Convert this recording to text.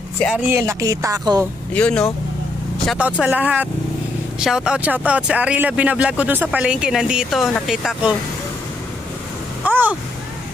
Si Ariel, nakita ko. Yun, no. Shout out sa lahat. Shout out, shout out. Si Ariel, binablog ko dun sa palengke. Nandito, nakita ko. Oh!